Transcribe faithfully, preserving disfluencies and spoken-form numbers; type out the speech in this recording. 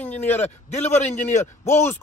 Engineer है, दिलबर engineer, वो उसको।